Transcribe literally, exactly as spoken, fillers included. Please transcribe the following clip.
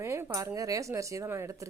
பாருங்கள், ரேஷன் அரிசி தான் நான் எடுத்துருக்கேன்.